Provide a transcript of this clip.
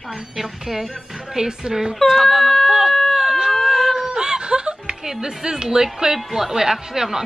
이렇게 베이스를 잡아놓고. Okay, this is liquid blush. Wait, actually I'm not.